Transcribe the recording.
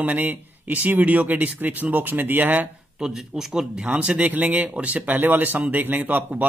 मैंने इसी वीडियो के डिस्क्रिप्शन बॉक्स में दिया है, तो उसको ध्यान से देख लेंगे और इससे पहले वाले सम देख लेंगे तो आपको।